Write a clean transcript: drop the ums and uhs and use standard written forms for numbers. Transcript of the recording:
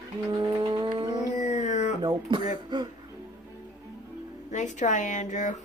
Nope. Rip. Nice try, Andrew.